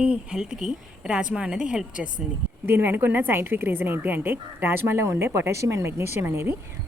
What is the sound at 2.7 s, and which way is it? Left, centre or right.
Speech, right.